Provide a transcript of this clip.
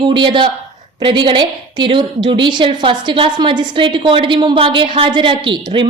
പിടികൂടിയത്. പ്രതികളെ Tirur judicial first class magistrate കോടതി മുമ്പാകെ ഹാജരാക്കി.